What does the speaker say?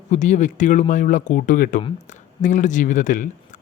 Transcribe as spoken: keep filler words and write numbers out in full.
പുതിയ വ്യക്തികളുമായുള്ള കൂട്ടുകെട്ടും നിങ്ങളുടെ ജീവിതത്തിൽ.